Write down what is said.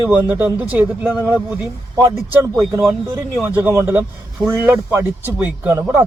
വന്നിട്ട് എന്ത് ചെയ്തിട്ടില്ല നിങ്ങളെ പുതിയ പഠിച്ചാണ് പോയിക്കണം. വണ്ടൂര് നിയോജക മണ്ഡലം ഫുള്ളായിട്ട് പഠിച്ച് പോയിക്കാണ്. ഇവിടെ.